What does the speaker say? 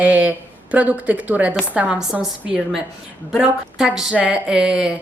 Produkty, które dostałam, są z firmy Brok, także.